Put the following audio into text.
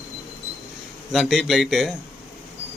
இதுதான் tube light.